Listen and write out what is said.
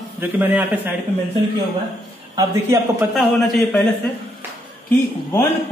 जो कि मैंने यहाँ पे साइड पे मेंशन किया हुआ है। आप देखिए, आपको पता होना चाहिए पहले से कि 1।